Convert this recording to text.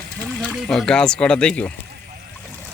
ও গাছ কটা দেখিও।